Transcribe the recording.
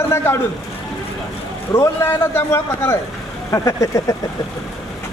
नाही काढून रोल नाही ना, त्यामुळे हा प्रकार आहे.